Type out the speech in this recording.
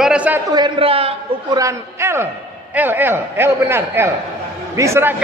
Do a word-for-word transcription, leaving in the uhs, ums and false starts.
Juara satu Hendra ukuran L, L, L, L benar, L. Diserahkan.